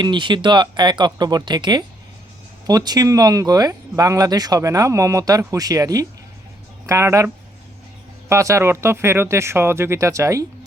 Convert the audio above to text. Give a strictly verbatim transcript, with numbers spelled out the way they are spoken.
নিষিদ্ধ এক অক্টোবর থেকে। পশ্চিমবঙ্গে বাংলাদেশ হবে না, মমতার হুঁশিয়ারি। কানাডার পাচার অর্থ ফেরতের সহযোগিতা চাই।